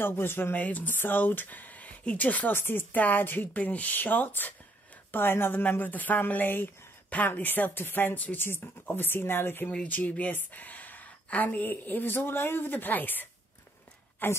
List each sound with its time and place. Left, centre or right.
0.0 s speech: left
9.8 s speech: left